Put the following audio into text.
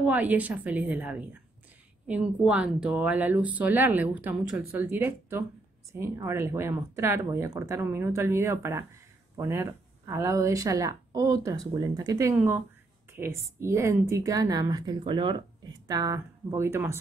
Y ella feliz de la vida. En cuanto a la luz solar, le gusta mucho el sol directo, ¿sí? Ahora les voy a mostrar, voy a cortar un minuto el video para poner al lado de ella la otra suculenta que tengo, que es idéntica, nada más que el color está un poquito más